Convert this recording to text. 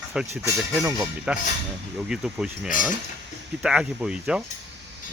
설치들을 해 놓은 겁니다. 여기도 보시면 삐딱이 보이죠?